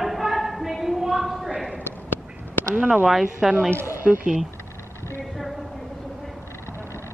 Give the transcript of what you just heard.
Cut, make him walk straight. I don't know why he's suddenly spooky.